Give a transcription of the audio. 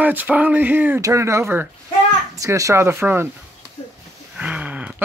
It's finally here. Turn it over. It's gonna show the front.